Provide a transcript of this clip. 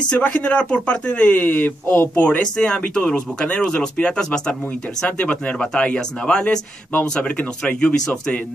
Se va a generar por parte de, o por este ámbito de los bucaneros, de los piratas, va a estar muy interesante, va a tener batallas navales. Vamos a ver qué nos trae Ubisoft.